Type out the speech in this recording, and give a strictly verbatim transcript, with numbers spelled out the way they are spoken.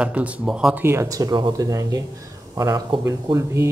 Circles बहुत ही अच्छे draw होते जाएंगे और आपको बिल्कुल भी।